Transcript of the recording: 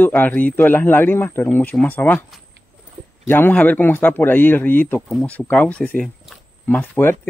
Al río de las Lágrimas, pero mucho más abajo. Ya vamos a ver cómo está por ahí el río, cómo su cauce, si es más fuerte.